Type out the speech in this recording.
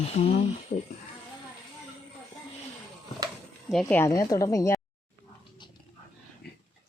പോയി. ഇതൊക്കെ അതിനെ തൊടുമ്പോൾ.